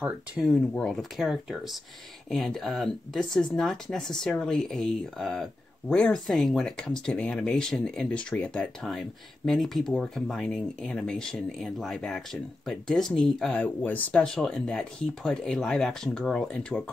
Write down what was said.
Cartoon world of characters. And this is not necessarily a rare thing when it comes to the animation industry at that time. Many people were combining animation and live action. But Disney was special in that he put a live action girl into a